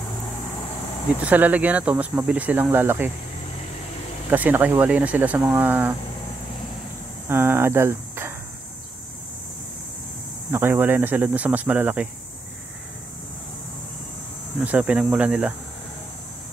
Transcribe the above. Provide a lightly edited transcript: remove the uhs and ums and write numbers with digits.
Dito sa lalagyan na to, mas mabilis silang lalaki kasi nakahiwalay na sila sa mga adult. Nakahiwalay na sila dun sa mas malalaki, dun sa pinagmulan nila.